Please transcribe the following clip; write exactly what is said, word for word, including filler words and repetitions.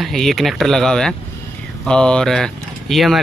ये कनेक्टर लगा हुआ है और ये हमारे।